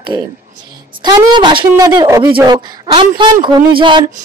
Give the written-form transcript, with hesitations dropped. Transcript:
স্থানীয় বাসিন্দাদের অভিযোগ, আমফান ঘূর্ণিঝড়।